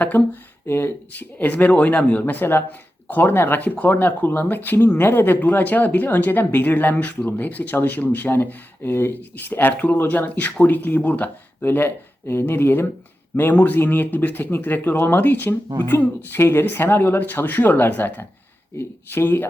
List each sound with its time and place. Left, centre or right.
0.1 s speech: left